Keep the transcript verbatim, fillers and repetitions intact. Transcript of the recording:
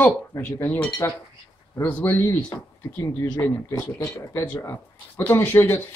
Значит, они вот так развалились вот таким движением. То есть вот это опять же up. Потом еще идет.